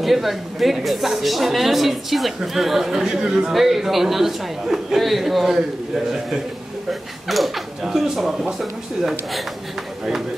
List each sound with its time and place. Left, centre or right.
0.0 s speech: centre